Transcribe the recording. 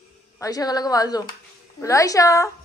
आयशा का लगा आवाज दो, बोलो आयशा।